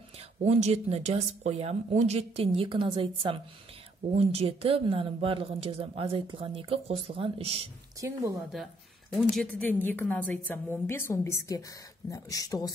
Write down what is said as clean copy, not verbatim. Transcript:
17-ні жазып қоямын. 17-тен 2-ні азайтсам 17, мынаның барлығын жазам, азайтылған 2 қосылған 3 тең болады. 17-ден 2-ні азайтсам 15, 15-ке 3-ті.